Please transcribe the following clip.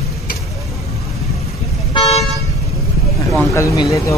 वो अंकल मिले थे।